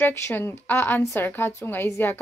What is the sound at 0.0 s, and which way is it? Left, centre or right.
A woman's voice, left.